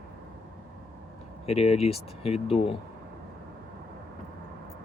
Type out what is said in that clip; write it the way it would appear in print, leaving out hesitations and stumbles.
Реаліст від Duo.